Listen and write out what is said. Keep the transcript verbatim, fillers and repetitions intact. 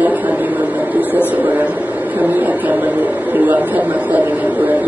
Kami membantu seseorang, kami akan meluangkan masa dengan orang.